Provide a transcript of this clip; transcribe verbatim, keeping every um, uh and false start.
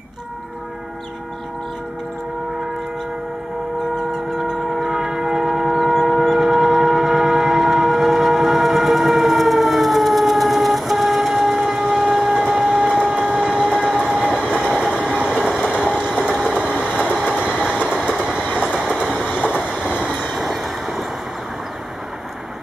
(no speech)